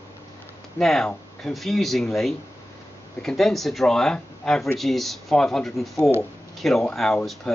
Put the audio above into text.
Now, confusingly, the condenser dryer averages 504 kilowatt hours per